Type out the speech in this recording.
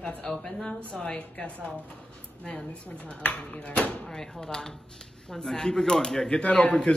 That's open though, so I guess I'll, man, this one's not open either. All right, hold on. One sec. Keep it going. Yeah, get that open because